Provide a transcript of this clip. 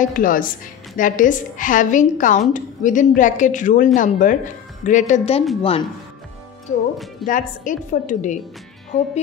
Clause, that is having count within bracket roll number greater than 1. So that's it for today. Hope